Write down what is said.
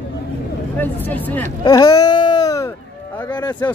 3.600. Uhum. Agora é seu.